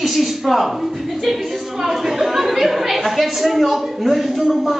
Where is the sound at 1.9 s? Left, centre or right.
Centre.